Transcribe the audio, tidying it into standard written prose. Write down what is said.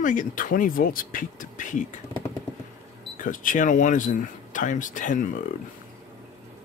Am I getting 20 volts peak to peak? Because channel 1 is in times 10 mode.